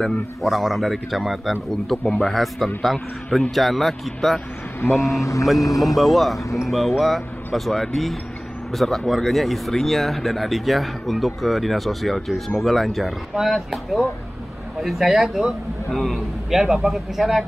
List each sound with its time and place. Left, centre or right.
0.4 s speech: centre
4.9 s speech: left
5.8 s speech: centre